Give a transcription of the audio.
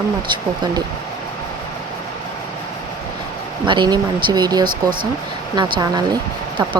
మర్చిపోకండి. మరిన్ని మంచి వీడియోస్ కోసం నా ఛానల్ని తప్పకుండా.